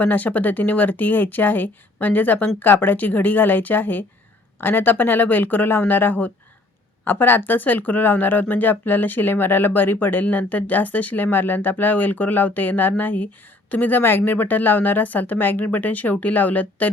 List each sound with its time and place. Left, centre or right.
0.0 s a woman's voice: left